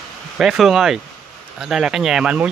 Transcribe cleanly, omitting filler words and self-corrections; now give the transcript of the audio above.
Bé Phương ơi, đây là cái nhà mà anh muốn.